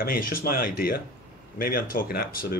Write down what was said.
I mean, it's just my idea. Maybe I'm talking absolute